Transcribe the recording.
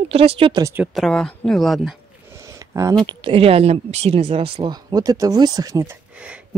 Тут растет, растет трава. Ну и ладно. А оно тут реально сильно заросло. Вот это высохнет.